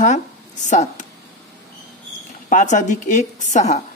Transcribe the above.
7, 5 अधिक 1 6.